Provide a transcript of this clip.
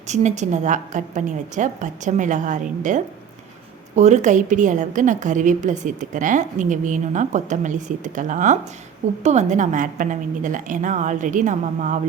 சின்ன சின்னதாக கட் பண்ணி வச்ச பச்சை மிளகாய் 2, ஒரு கைப்பிடி அளவுக்கு நான் கருவேப்பிலை சேர்த்துக்கிறேன். நீங்கள் வேணும்னா கொத்தமல்லி சேர்த்துக்கலாம். உப்பு வந்து நம்ம ஆட் பண்ண வேண்டியதில்லை, ஏன்னா ஆல்ரெடி நம்ம மாவு.